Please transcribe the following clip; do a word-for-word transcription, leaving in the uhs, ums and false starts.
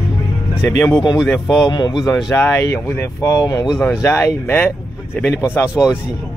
C'est bien beau qu'on vous informe, on vous enjaille, on vous informe, on vous enjaille, mais c'est bien de penser à soi aussi.